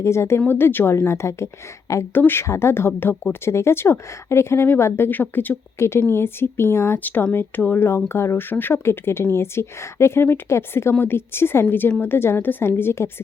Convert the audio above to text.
যাতে এর মধ্যে জল না থাকে। একদম সাদা ধপধপ করছে, দেখেছো? আর এখানে আমি বাদবাকি সব কিছু কেটে নিয়েছি, পেঁয়াজ, টমেটো, লঙ্কা, রসুন সব কেটে কেটে নিয়েছি। আর এখানে আমি একটু ক্যাপসিকামও দিচ্ছি স্যান্ডউইচের মধ্যে। জানো তো স্যান্ডউইচে ক্যাপসিকাম।